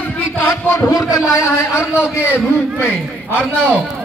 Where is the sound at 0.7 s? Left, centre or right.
Left.